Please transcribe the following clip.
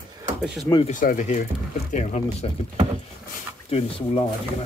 Let's just move this over here. Put it down, hold on a second. Doing this all live, you're going to